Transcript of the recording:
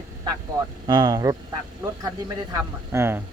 ตักก่อน รถ ตักรถคันที่ไม่ได้ทำอ่ะ อ่า